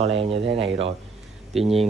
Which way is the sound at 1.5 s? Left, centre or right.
Centre.